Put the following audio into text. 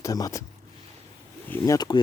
Temat ziemniaczku.